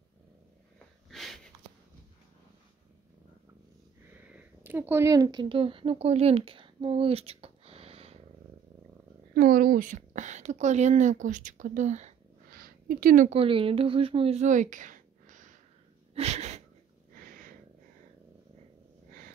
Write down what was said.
Ну, коленки, да, ну, коленки, малышечка. Марусик, ты коленная кошечка, да. И ты на колени, да вы ж мои зайки.